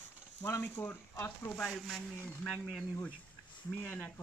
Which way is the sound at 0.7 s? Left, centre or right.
Left.